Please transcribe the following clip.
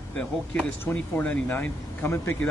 The whole kit is $24.99. Come and pick it up.